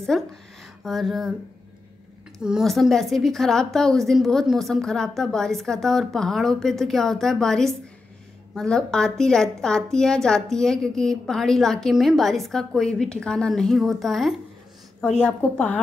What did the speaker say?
और मौसम वैसे भी ख़राब था उस दिन, बहुत मौसम ख़राब था, बारिश का था। और पहाड़ों पे तो क्या होता है, बारिश मतलब आती है जाती है, क्योंकि पहाड़ी इलाके में बारिश का कोई भी ठिकाना नहीं होता है। और ये आपको पहाड़।